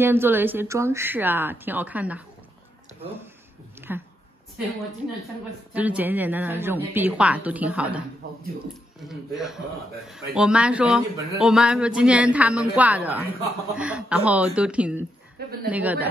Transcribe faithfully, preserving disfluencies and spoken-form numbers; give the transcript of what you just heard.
今天做了一些装饰啊，挺好看的。看，就是简简单单的这种壁画都挺好的。我妈说，我妈说今天他们挂的，然后都挺那个的。